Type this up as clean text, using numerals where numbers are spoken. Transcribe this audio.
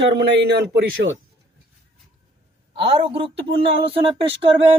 Charmonai union পরিষদ। আরো গুরুত্বপূর্ণ আলোচনা পেশ করবেন।